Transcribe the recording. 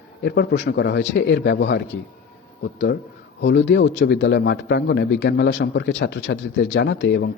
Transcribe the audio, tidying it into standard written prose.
এরপর প্রশ্ন করা হয়েছে, এর ব্যবহার কি? উত্তর, হলুদিয়া উচ্চ বিদ্যালয় মাঠ প্রাঙ্গণে বিজ্ঞান মেলা সম্পর্কে ছাত্রছাত্রীদের জানাতে এবং